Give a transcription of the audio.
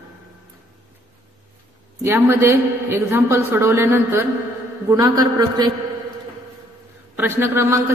यामध्ये एक्झाम्पल सोडवल्यानंतर गुणाकार प्रक्रिया. प्रश्न क्रमांक.